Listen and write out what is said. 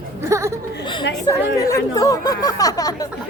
Na it's your, ano,